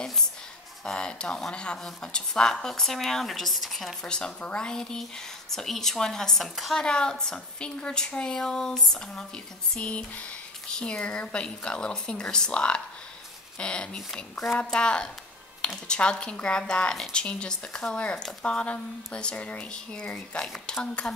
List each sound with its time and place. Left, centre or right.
0.8 s speech: centre
4.0 s speech: centre
6.8 s speech: centre
9.8 s a sound: left
10.7 s speech: centre